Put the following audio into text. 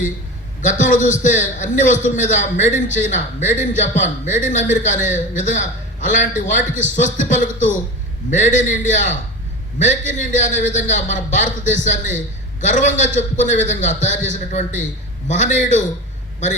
గతంలో చూస్తే అన్ని వస్తువుల మీద made in China, made in Japan, made in America అనే విధంగా అలాంటి వాటికి స్వస్తి పలుకుతూ made in India, make in India అనే విధంగా మన భారతదేశాన్ని గర్వంగా చెప్పుకునే విధంగా తయారు చేసినటువంటి మహనీయుడు మరి.